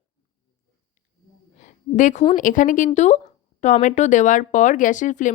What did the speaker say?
দেখুন, এখানে কিন্তু টমেটো দেওয়ার পর গ্যাসের ফ্লেম।